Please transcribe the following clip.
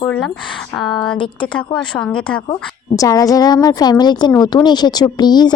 করলাম। দেখতে থাকো আর সঙ্গে থাকো। যারা যারা আমার ফ্যামিলিতে নতুন এসেছো, প্লিজ।